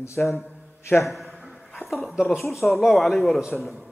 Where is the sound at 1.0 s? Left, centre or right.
Centre.